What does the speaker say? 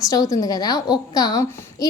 అవుతుంది కదా. ఒక్క ఈ